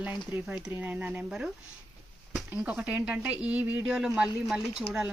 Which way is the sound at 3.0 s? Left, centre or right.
Centre.